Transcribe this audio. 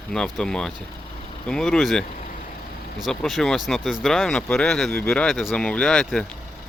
На автоматі. Тому, друзі, запрошуємо вас на тест-драйв, на перегляд, вибирайте, замовляйте.